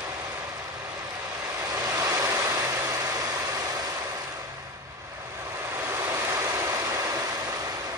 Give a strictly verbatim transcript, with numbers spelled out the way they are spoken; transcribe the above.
(no speech)